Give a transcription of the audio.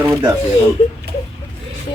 মধ্যে আছে এখন।